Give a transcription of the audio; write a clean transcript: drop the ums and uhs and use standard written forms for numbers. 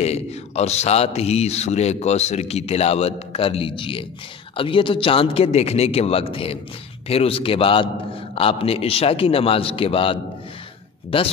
और साथ ही सूरह कौसर की तिलावत कर लीजिए। अब ये तो चांद के देखने के वक्त है। फिर उसके बाद आपने इशा की नमाज के बाद 10।